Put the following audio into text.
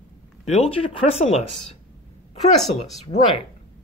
Build your chrysalis. Chrysalis, right.